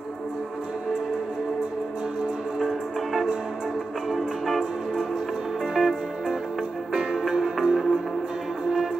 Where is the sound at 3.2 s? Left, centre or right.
Centre.